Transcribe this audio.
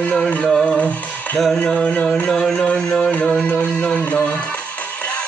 La la la la la la la la la la la.